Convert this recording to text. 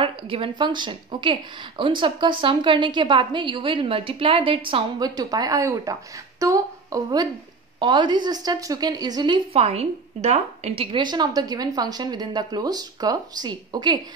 Given function. Okay, उन सबका सम करने के बाद में you will multiply that sum with 2 pi iota. तो with all these steps you can easily find the integration of the given function within the closed curve C. Okay.